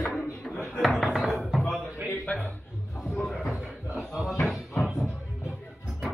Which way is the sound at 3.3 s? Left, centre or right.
Centre.